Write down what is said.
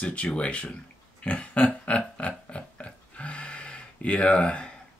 Situation. Yeah.